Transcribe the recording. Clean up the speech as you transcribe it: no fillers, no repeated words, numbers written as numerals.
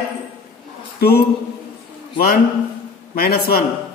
2 1 -1.